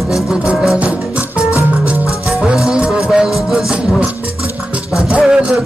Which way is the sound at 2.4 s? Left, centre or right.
Centre.